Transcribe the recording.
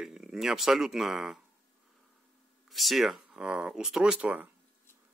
Не абсолютно все устройства.